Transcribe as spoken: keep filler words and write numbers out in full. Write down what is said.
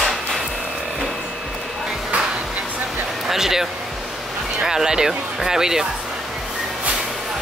How'd you do? Or how did I do? Or how did we do?